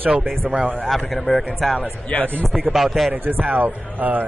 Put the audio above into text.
Show based around African American talents. Yes. Can you speak about that and just how